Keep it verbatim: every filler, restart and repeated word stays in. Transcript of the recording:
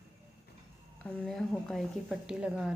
अब मैं हुकाई की पट्टी लगा।